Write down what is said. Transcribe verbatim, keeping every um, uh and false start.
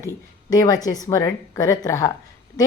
देवाचे स्मरण करत राहा.